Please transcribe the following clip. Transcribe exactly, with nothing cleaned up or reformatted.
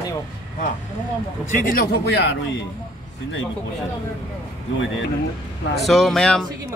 ꯁꯤꯗꯤ ꯂꯧꯊꯣꯛꯄ ꯌꯥꯔꯣꯏ, ꯁꯤ ꯂꯩꯕ ꯄꯣꯠꯁꯦ ꯂꯣꯏꯔꯦ। ꯁꯣ ꯃꯌꯥꯝ।